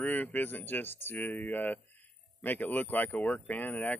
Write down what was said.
Roof isn't just to make it look like a work van. It